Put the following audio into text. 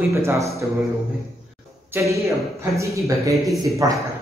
50-54 लोग हैं। चलिए अब फर्जी की बकैती से बढ़कर।